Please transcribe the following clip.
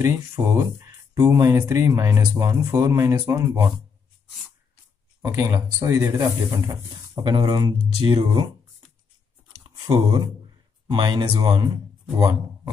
3 4, 2 minus 3 minus 1, 4 minus 1 1. ஓகேங்களா? So இதை எடுத்து அப்ளை பண்ணுறேன். அப்போ என்ன வரும்? 0 4 minus 1 1.